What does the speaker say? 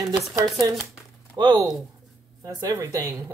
And this person, whoa, that's everything.